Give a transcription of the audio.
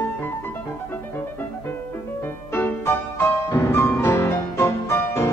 (no speech)